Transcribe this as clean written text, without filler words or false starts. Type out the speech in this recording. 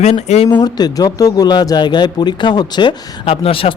Even এই মুহূর্তে যতগুলা জায়গায় পরীক্ষা হচ্ছে আপনার স্বাস্থ্য।